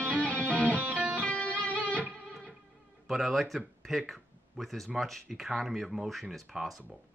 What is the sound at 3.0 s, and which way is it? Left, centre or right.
Speech, centre.